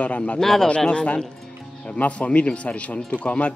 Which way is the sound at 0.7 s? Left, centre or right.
Centre.